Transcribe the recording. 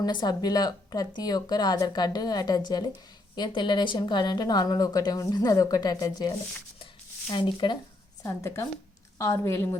ఉన్న సభ్యుల ప్రతి ఒక్కరు ఆధార్ కార్డు అటాచ్ చేయాలి. ఇక తెల్ల రేషన్ కార్డు అంటే నార్మల్గా ఒకటే ఉంటుంది, అది ఒకటి అటాచ్ చేయాలి. అండ్ ఇక్కడ సంతకం ఆరు వేలి.